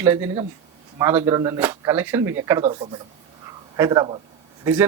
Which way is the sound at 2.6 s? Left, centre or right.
Right.